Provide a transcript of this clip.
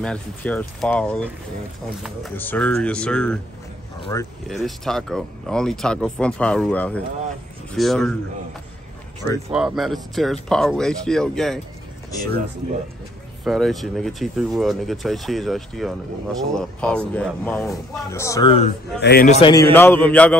Madison Terrace, Piru. You know what I'm talking about? Yes, sir. Yes, sir. All right. Yeah, this taco. The only taco from Piru out here. You feel me? Right. 5 Madison Terrace, Piru, HDO gang. Yes, sir. Fat H, nigga, T3 World, nigga, Tay Cheese, HDO, nigga. Muscle up, Piru gang, my own. Yes, sir. Hey, and this ain't even all of them. Y'all gonna